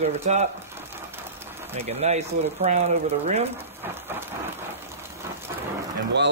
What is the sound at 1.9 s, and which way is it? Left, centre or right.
Speech, centre.